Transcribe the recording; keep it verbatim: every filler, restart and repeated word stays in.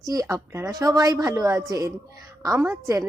আপনারা সবাই ভালো আছেন। আমার চ্যানেল।